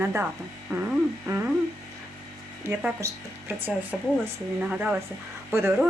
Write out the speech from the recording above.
Дата. Я також про це забулася і нагадалася по дорозі.